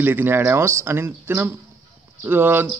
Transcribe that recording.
तिने ॲडव्हान्स आणि तिनं.